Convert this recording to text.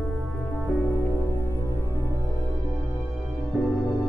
(no speech)